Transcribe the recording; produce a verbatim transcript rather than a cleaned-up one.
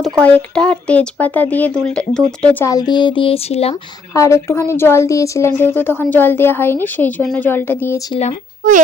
কয়েকটা আর তেজপাতা দিয়ে দুধটা জাল দিয়ে দিয়েছিলাম, আর একটুখানি জল দিয়েছিলাম, যেহেতু তখন জল দেওয়া হয়নি সেই জন্য জলটা দিয়েছিলাম। তো।